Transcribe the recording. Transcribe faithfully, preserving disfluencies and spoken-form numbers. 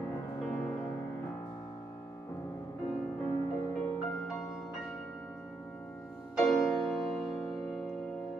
(no speech)